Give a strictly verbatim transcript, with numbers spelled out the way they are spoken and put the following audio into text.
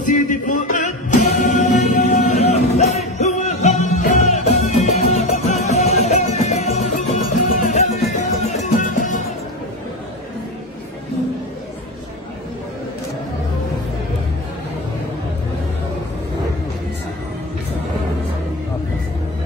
سيدي فؤاد.